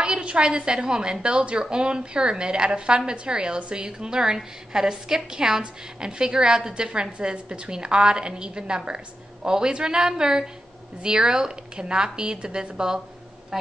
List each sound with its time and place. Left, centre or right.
0.0 s a woman's voice: right